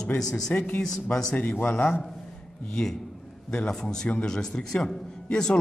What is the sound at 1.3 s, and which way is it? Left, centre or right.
Speech, left.